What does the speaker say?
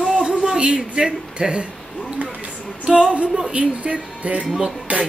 豆腐も入れて、豆腐も入れて、もったい。